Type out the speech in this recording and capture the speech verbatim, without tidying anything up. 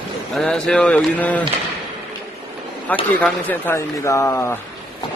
안녕하세요. 여기는 하키 강릉센터입니다.